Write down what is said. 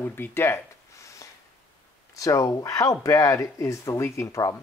Would be dead. So how bad is the leaking problem?